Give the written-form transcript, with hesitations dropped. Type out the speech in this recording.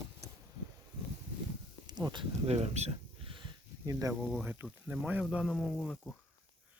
От, дивимося. Ніде вологи тут немає в даному вулику.